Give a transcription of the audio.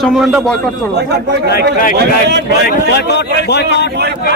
সম্মেলনটা boycott করলাম। Boycott, boycott.